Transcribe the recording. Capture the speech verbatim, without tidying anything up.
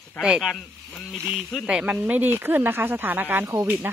สถานการณ์มันไม่ดีขึ้น แต่มันไม่ดีขึ้นนะคะ สถานการณ์โควิดนะคะ